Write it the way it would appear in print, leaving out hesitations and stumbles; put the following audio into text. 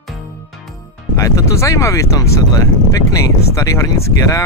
A je to tu zajímavý v tom sedle. Pěkný, starý hornický areál.